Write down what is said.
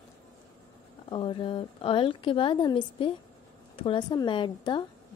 और ऑयल के बाद हम इस पर थोड़ा सा मैदा।